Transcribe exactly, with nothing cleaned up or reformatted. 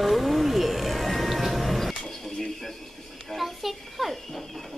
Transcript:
Oh yeah. I said coat.